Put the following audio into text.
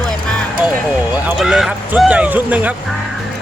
วยมาก โอ้โห เอาไปเลยครับ ชุดใหญ่ชุดหนึ่งครับ